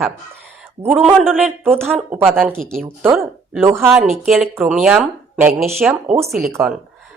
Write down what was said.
গুরুমণ্ডলের প্রধান উপাদান কি কি? উত্তর, লোহা, nickel, chromium, magnesium ও সিলিকন।